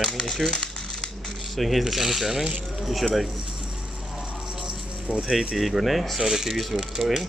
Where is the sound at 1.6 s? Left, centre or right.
Centre.